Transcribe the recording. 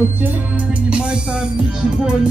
Телек, понимай сам, ничего.